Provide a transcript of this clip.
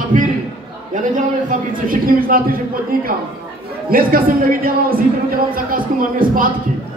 Papíry. Já nedělám jen fabrice, všichni mi znáte, že podnikám. Dneska jsem nevydělal, zítra udělám zakázku, mám je zpátky.